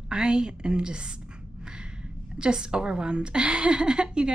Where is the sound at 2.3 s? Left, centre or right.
Right.